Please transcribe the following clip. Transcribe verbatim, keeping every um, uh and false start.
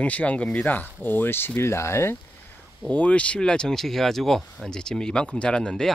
정식한 겁니다. 오월 십일 날. 오월 십일 날 정식해가지고 이제 지금 이만큼 자랐는데요.